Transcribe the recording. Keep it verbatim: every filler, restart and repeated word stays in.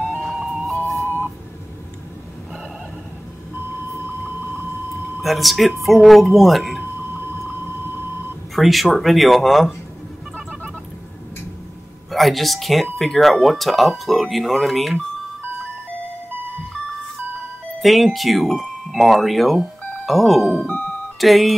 That is it for World one. Pretty short video, huh? I just can't figure out what to upload, you know what I mean? Thank you, Mario. Oh, Dave.